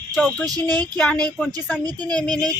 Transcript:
चौकशी नहीं, क्या नहीं, कौन सी समिति नेमी नहीं।